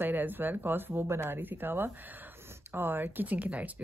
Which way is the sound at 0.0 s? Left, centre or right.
Right.